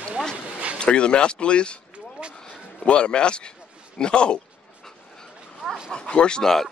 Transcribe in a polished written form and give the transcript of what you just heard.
Are you the mask police? What, a mask? No. Of course not.